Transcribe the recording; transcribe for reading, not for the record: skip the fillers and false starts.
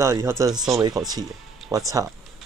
到以后真的是松了一口气，我操！